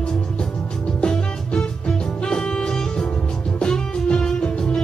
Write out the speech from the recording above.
(no speech)